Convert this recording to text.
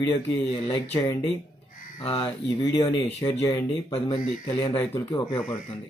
వీడియోకి లైక్ చేయండి, ఈ వీడియోని షేర్ చేయండి, 10 మంది తెలియని రైతులకి ఉపయోగపడుతుంది.